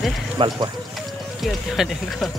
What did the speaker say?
मालपुवा। के हो त्यो भनेको?